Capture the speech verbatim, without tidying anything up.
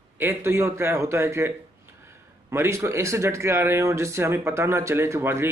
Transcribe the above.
एक तो ये होता है होता है कि मरीज़ को ऐसे झटके आ रहे हों जिससे हमें पता ना चले कि वाकई।